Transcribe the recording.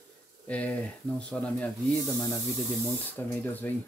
Não só na minha vida, mas na vida de muitos também Deus vem.